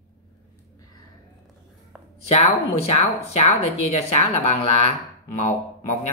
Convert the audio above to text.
66, 6 ta chia cho 6 là bằng là 1, 1 nhân.